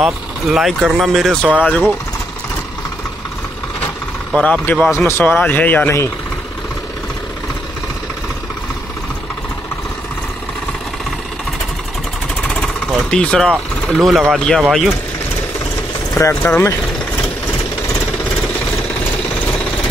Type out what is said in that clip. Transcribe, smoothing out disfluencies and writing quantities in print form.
आप लाइक करना मेरे स्वराज को, और आपके पास में स्वराज है या नहीं। और तीसरा लो लगा दिया भाइयों ट्रैक्टर में।